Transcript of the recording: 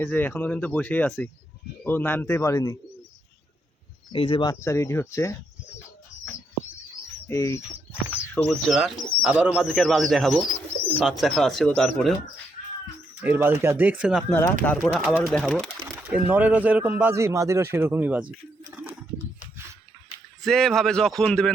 এই যে এখনো কিন্তু বসেই আছি, ও নামতে পারেনি। এই যে বাচ্চা রেডি হচ্ছে এই সবুজ জোড়ার। আবারও মাদিকার বাজি দেখাবো, বাচ্চা খাওয়াচ্ছিল তারপরেও এর বাজিটা দেখছেন আপনারা, তারপরে আবারও দেখাবো। এর নরেরও যেরকম বাজি, মাদিরও সেরকমই বাজি। যেভাবে যখন দেবেন।